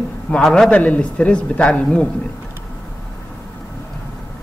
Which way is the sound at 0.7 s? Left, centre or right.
Centre.